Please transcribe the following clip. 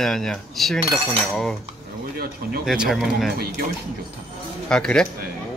아니야. 시은이 덕분에. 어우. 오히려 저녁 내가 잘 먹네. 이게 훨씬 좋다. 아, 그래? 네.